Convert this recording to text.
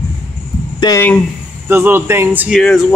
Ding, those little things here as well.